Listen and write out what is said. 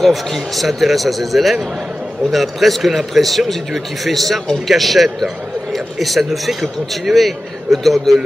Prof qui s'intéresse à ses élèves, on a presque l'impression, si tu veux, qu'il fait ça en cachette. Et ça ne fait que continuer. Dans